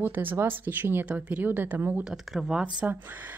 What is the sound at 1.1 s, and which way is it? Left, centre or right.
Speech, right.